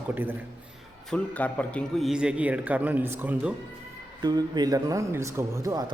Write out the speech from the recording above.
ಕೊಟ್ಟಿದ್ದಾರೆ. Full car parking, ಈಸಿಯಾಗಿ ಎರಡು ಕಾರ್ನ ನಿಲ್ಲಿಸ್ಕೊಂಡು ಟೂ ವೀಲರ್ನ ನಿಲ್ಲಿಸ್ಕೋಬಹುದು. ಆ.